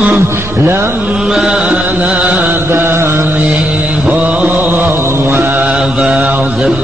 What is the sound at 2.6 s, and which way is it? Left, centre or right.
Mantra, right.